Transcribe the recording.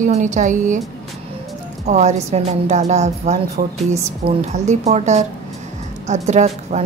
होनी चाहिए। और इसमें मैंने डाला 1/4 टीस्पून हल्दी पाउडर, अदरक 1।